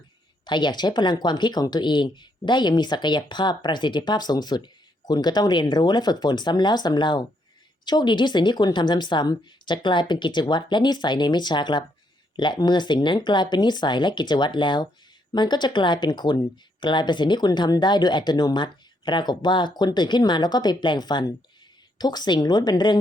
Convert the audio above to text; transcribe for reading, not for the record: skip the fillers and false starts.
ถ้าอยากใช้พลังความคิดของตัวเอง ได้อย่างมีศักยภาพประสิทธิภาพสูงสุด คุณก็ต้องเรียนรู้และฝึกฝนซ้ำแล้วซ้ำเล่า โชคดีที่สิ่งที่คุณทำซ้ำๆจะกลายเป็นกิจวัตรและนิสัยในไม่ช้าครับ และเมื่อสิ่งนั้นกลายเป็นนิสัยและกิจวัตรแล้ว มันก็จะกลายเป็นคุณ กลายเป็นสิ่งที่คุณทำได้โดยอัตโนมัติ ราวกับว่าคุณตื่นขึ้นมาแล้วก็ไปแปรงฟัน ทุกสิ่งล้วนเป็นเรื่อง